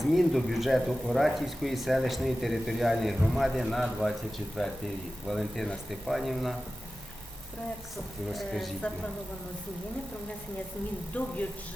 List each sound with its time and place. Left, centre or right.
0.0 s speech: centre
5.3 s speech: centre
8.3 s speech: centre
11.1 s speech: centre